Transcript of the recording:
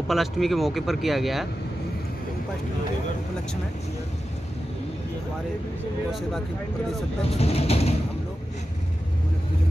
गोपालाष्टमी के मौके पर किया गया है। गोपाष्टमी के उपलक्ष्य में हमारे गौ सेवा के प्रदेश अध्यक्ष हम लोग।